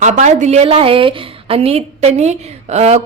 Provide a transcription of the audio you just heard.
आभाळ दिलेला आहे आणि त्यांनी.